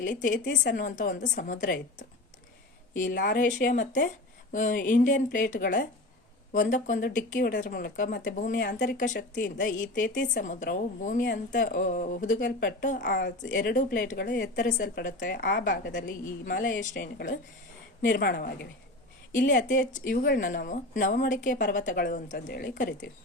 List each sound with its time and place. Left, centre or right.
0.0 s a woman's voice: left